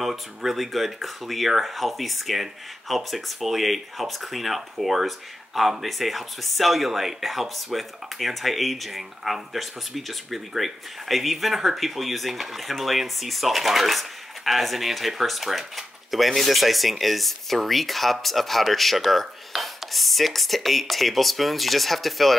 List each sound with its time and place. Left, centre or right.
0.0 s speech: centre